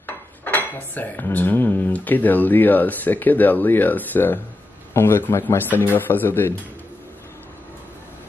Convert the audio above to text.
Tá certo. Que delícia, que delícia. Vamos ver como é que o Marcelinho vai fazer o dele.